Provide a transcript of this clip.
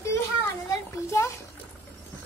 Do you have another pizza?